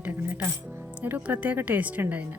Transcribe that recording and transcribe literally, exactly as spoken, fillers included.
കേട്ടോ. ഒരു പ്രത്യേക ടേസ്റ്റ് ഉണ്ട് അതിന്.